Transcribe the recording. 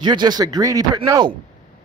You're just a greedy person. No.